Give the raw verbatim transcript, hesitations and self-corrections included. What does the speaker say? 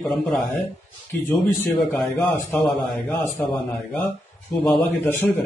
परंपरा है कि जो भी सेवक आएगा, आस्था वाला आएगा, आस्थावान आएगा, वो बाबा के दर्शन करे।